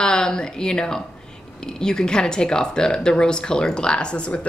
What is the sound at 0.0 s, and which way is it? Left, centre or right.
A woman's voice, centre.